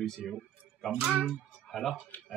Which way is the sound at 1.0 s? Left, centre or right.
Right.